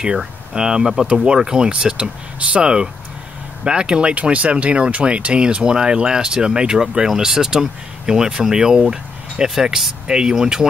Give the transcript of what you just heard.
Here about the water cooling system. So back in late 2017, early 2018 is when I last did a major upgrade on this system. It went from the old FX8120